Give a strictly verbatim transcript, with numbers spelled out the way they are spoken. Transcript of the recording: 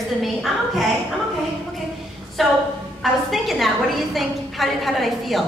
Than me. I'm okay, I'm okay, I'm okay. So I was thinking that, what do you think, how did, how did I feel?